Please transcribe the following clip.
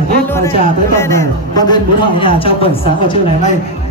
Quốc mời trà tới toàn thể quan viên bốn họ nhà trong buổi sáng và trưa ngày hôm nay.